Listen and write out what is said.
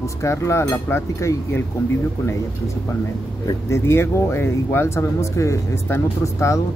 Buscar la plática y el convivio con ella principalmente. De Diego, igual sabemos que está en otro estado.